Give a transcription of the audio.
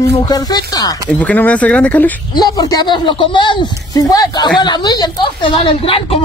Mi mujercita. ¿Y por qué no me das el grande, Carlos? No, porque a veces lo comen. Si fue a la milla, entonces te dan el gran como.